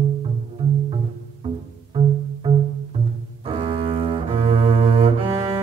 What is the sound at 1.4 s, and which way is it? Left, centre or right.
Music, centre.